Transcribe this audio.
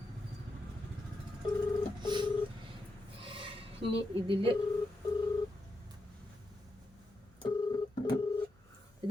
ഇനി ഇതിൽ.